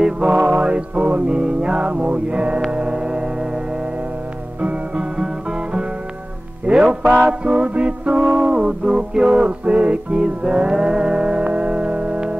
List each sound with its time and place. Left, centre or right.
0.0 s music: centre
2.7 s gong: centre
4.6 s music: right